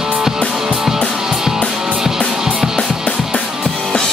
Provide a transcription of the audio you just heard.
(no speech)